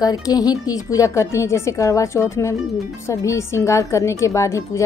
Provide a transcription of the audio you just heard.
करके ही तीज पूजा करती हैं। जैसे करवा चौथ में सभी श्रृंगार करने के बाद ही पूजा।